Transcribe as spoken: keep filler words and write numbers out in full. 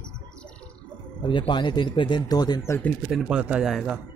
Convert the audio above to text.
अब ये पानी दिन पे दिन, दो दिन तक दिन पे दिन बढ़ता जाएगा।